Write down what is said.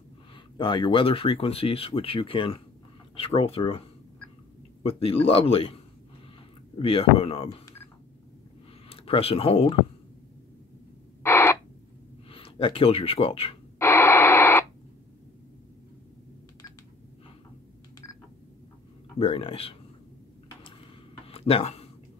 Your weather frequencies, which you can scroll through with the lovely VFO knob. Press and hold. That kills your squelch. Very nice. Now,